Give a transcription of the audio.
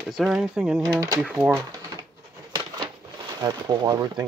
Is there anything in here before I pull everything